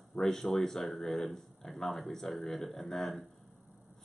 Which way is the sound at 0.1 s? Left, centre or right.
Centre.